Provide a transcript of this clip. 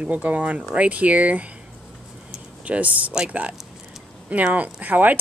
Will go on right here, just like that. Now, how I